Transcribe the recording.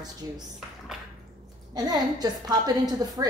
Juice. And then just pop it into the fridge.